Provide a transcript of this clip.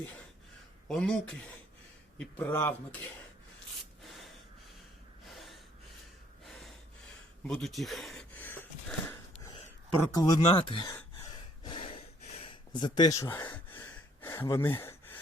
Онуки і правнуки будуть їх проклинати за те, що вони.